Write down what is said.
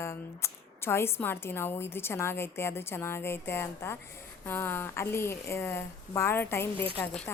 Choice ಮಾಡ್ತೀವಿ ನಾವು, ಇದು ಚೆನ್ನಾಗೈತೆ, ಅದು ಚೆನ್ನಾಗೈತೆ ಅಂತ. ಅಲ್ಲಿ ಭಾಳ ಟೈಮ್ ಬೇಕಾಗುತ್ತೆ.